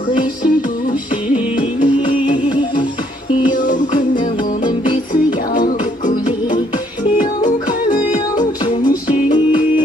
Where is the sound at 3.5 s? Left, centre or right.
Left.